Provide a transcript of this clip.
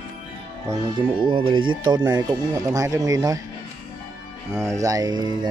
Còn cái mũ Bridgestone này cũng khoảng tầm 200.000 thôi. Dày.